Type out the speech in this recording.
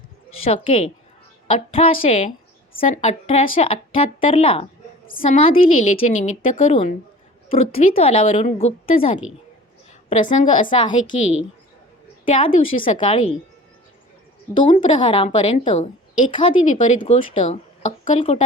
शके सन 1878ला समाधी लीलेचे निमित्त करून पृथ्वीतलावरून गुप्त झाली. प्रसंग असा आहे की त्या दिवशी सकाळी दोन प्रहरांपर्यंत एखादी विपरीत गोष्ट अक्कलकोटात.